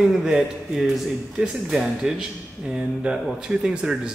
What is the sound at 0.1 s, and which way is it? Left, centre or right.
Speech, centre.